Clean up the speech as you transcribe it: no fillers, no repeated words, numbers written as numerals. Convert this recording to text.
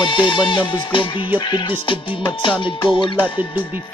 One day my numbers gonna be up and this gonna be my time to go. A lot to do before.